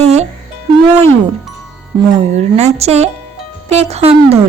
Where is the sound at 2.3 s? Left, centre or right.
Right.